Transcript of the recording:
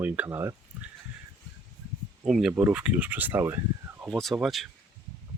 Moim kanale. U mnie borówki już przestały owocować.